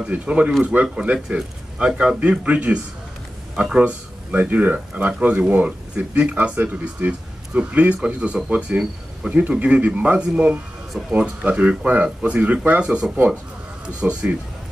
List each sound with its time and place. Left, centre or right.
0.0 s speech: centre